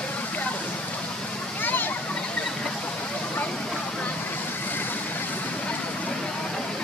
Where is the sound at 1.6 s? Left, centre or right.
Left.